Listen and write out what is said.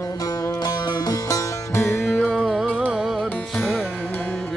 Aman bir yar sevdim.